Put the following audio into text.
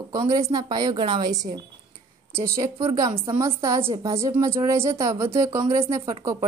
કોંગ્રેસના પાયો ગણાવાય છે. જે શેખપુર ગામ સમસ્ત આજે ભાજપમાં જોડાઈ જતા વધુ એક કોંગ્રેસને ફટકો.